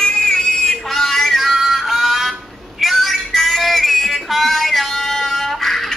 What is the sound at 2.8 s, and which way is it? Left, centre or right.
Music, centre.